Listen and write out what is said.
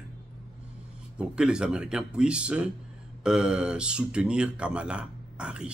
Pour que les Américains puissent soutenir Kamala Harris.